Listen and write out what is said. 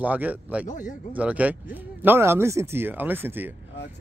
Vlog it? Like, No, yeah, go is that okay? Yeah. No, I'm listening to you. I'm listening to you.